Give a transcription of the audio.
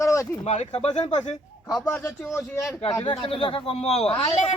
કરવાથી. મારી ખબર છે ને પછી. ખબર છે ચેવો છે યાર. કાઢી નાખેલું છે આખા ગામમાં આવે. હા, એ તો.